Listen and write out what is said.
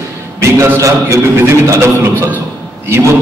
Being a star, you'll be busy with other films also. ಈ ಒಂದು.